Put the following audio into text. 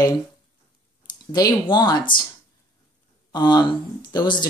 They want, there was a